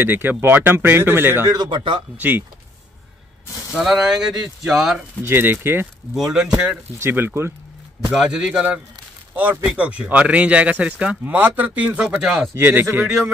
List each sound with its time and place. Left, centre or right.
0.0 s speech: right
3.7 s speech: centre
5.2 s speech: right
6.1 s speech: centre
7.0 s speech: right
8.1 s speech: centre
12.5 s speech: right